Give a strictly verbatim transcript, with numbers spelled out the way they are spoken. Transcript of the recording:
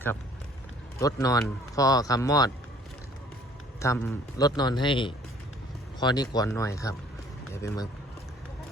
ครับ รถนอนพ่อคำมอด ทำรถนอนให้ พ่อนี่ก่อนหน่อยครับ เดี๋ยวไปเมือง